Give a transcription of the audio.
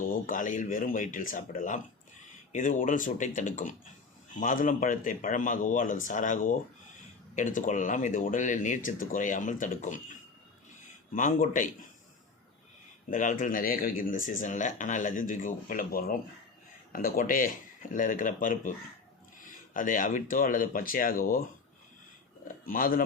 காலையில் வெறும் வயிற்றில் சாப்பிடலாம். இது உடல் சூட்டை தடுக்கும். மாதுளம் பழத்தை பழமாகவோ அல்லது சாறாகவோ எடுத்துக்கொள்ளலாம். இது உடலில் நீர்ச்சத்து குறையாமல் தடுக்கும். மாங்கொட்டை இந்த காலத்தில் நிறைய கிடைக்குது இந்த சீசனில். ஆனால் எல்லாத்தையும் தூக்கி குப்பையில் போடுறோம். அந்த கொட்டையில் இருக்கிற பருப்பு அதை அவித்தோ அல்லது பச்சையாகவோ மாதுளம்.